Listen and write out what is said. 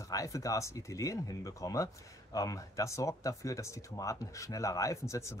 Reifegas Ethylen hinbekomme. Das sorgt dafür, dass die Tomaten schneller reifen, setzt